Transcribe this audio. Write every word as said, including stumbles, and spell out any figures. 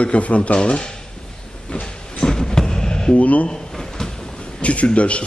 Фронталы. Уну. Чуть-чуть дальше.